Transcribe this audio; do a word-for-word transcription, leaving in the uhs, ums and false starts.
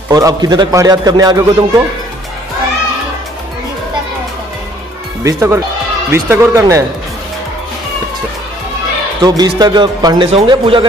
और अब कितने तक पहाड़ याद करने आगे को तुमको? बीस तक और बीस तक और करने हैं। अच्छा, तो बीस तक पढ़ने से होंगे पूजा।